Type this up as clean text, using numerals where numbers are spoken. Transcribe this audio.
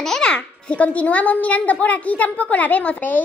Manera. Si continuamos mirando por aquí tampoco la vemos.